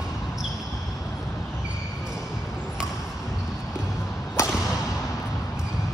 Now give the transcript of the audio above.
(no speech)